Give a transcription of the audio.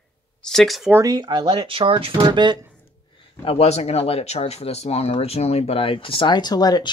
6:40, I let it charge for a bit. I wasn't going to let it charge for this long originally, but I decided to let it